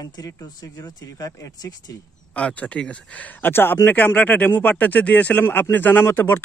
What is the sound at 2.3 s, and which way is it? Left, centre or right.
Speech, centre.